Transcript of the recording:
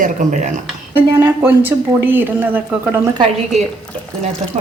ചേർക്കുമ്പോഴാണ്. ഞാൻ ആ കൊഞ്ച് പൊടി ഇരുന്നതൊക്കെ കൂടെ ഒന്ന് കഴുകി ഇതിനകത്ത്.